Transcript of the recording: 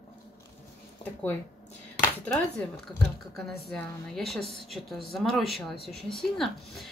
Такой тетради, вот как она сделана. Я сейчас что-то заморочилась очень сильно.